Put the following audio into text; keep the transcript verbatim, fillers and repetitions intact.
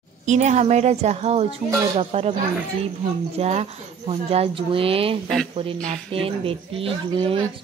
ଇନେ ଆମେ ଏଇଟା ଯାହା ଅଛୁ, ମୋର୍ ବାପାର ଭାଞ୍ଜି, ଭଞ୍ଜା, ଭଞ୍ଜା ଜୁଏଁ, ତାରପରେ ନାତେନ୍, ବେଟି, ଜୁଏଁ।